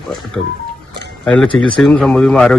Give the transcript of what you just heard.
ഇട്ടത്. അതിനുള്ള ചികിത്സയും സമ്മതിയും ആരോഗ്യ.